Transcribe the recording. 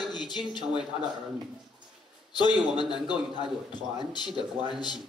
已经成为他的儿女，所以我们能够与他有团契的关系。